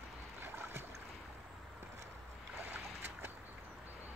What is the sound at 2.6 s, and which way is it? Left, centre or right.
Boat, right.